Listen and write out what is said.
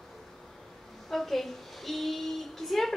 Ok, y quisiera